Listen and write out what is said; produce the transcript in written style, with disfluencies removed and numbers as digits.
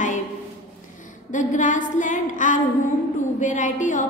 Life. The grassland are home to variety of